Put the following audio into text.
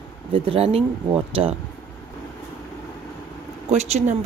with running water. Question number